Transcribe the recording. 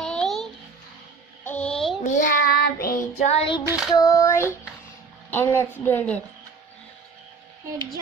We have a Jollibee toy, and let's build it.